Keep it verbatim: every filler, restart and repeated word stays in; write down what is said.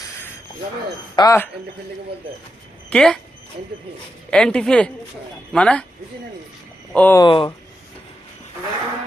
আহ কে entry fee মানে? ও।